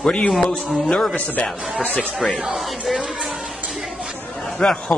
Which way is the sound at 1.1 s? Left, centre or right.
Left.